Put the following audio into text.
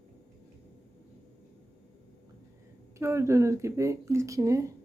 Gördüğünüz gibi ilkini